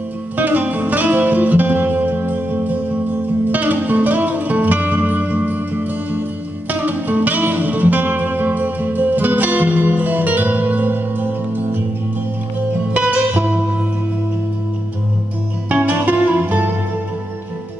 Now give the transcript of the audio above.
(no speech)